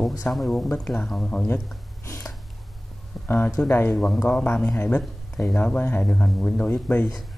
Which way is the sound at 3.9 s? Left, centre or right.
Centre.